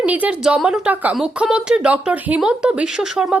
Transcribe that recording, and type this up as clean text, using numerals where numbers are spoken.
নিজের জমানো টাকা মুখ্যমন্ত্রী ডক্টর হিমন্ত বিশ্ব শর্মা।